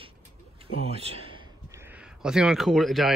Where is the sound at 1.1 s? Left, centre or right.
Right.